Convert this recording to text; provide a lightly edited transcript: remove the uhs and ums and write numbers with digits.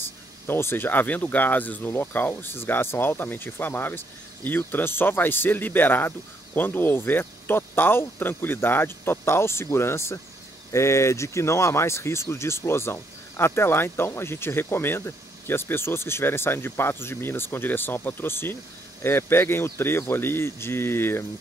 Então, ou seja, havendo gases no local, esses gases são altamente inflamáveis e o trânsito só vai ser liberado quando houver total tranquilidade, total segurança de que não há mais riscos de explosão. Até lá, então, a gente recomenda que as pessoas que estiverem saindo de Patos de Minas com direção a Patrocínio peguem o trevo ali de